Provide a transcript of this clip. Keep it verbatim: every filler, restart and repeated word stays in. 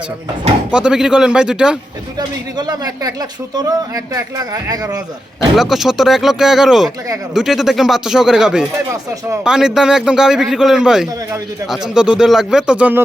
কত বিক্রি করলেন ভাই দুইটা? এই দুটা বিক্রি করলাম, একটা এক লাখ সতেরো, একটা এক লাখ এগারো হাজার। এক লক্ষ সতেরো, এক লক্ষ এগারো। এক লাখ এগারো। দুটোই তো দেখলাম বাচ্চা সহকারে গাবে। এটাই বাচ্চা সহ। পানির দামে একদম গাবি বিক্রি করলেন ভাই। দামে গাভী দুইটা। আচ্ছা, তো দুধের লাগবে তো জন্য।